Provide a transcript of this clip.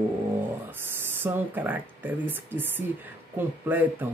São caracteres que se completam.